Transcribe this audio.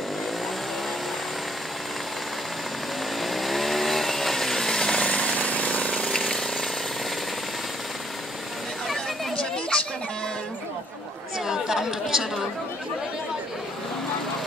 Tam dopředu.